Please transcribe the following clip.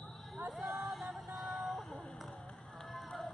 Hustle, never know.